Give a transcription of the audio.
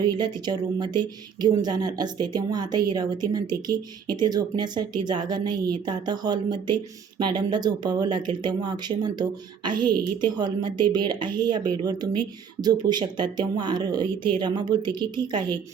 आरोहीला तिच्या रूममध्ये घेऊन जाणार असते. तेव्हा आता इरावती म्हणते की इथे झोपण्यासाठी जागा नाही आहे, तर आता हॉलमध्ये मॅडमला झोपावं लागेल. तेव्हा अक्षय म्हणतो आहे इथे हॉलमध्ये बेड आहे, या बेडवर तुम्ही झोपू शकता. तेव्हा इथे रमा बोलते की ठीक आहे.